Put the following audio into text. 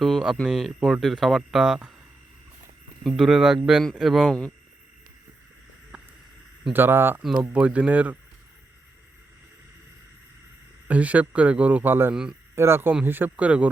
আপনি পোলট্রির খাবারটা দূরে রাখবেন এবং যারা 90 দিনের হিসেব করে গরু পালেন, এরকম হিসেব করে গরু।